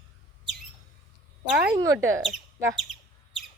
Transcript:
വാ ഇങ്ങോട്ട് വാ.